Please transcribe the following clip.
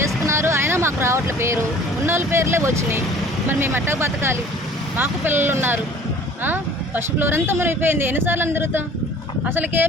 చేసుకున్నారు, అయినా మాకు రావట్లే పేరు. ఉన్న వాళ్ళ పేర్లే వచ్చినాయి. మరి మేము ఎట్టా బతకాలి? మాకు పిల్లలు ఉన్నారు. ఫస్ట్ ఫ్లోర్ అంతా మునిగిపోయింది. ఎన్నిసార్లు అని తిరుగుతాం? అసలుకే.